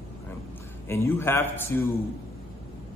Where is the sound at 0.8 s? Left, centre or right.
Centre.